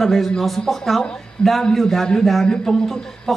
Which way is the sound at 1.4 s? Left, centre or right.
Left.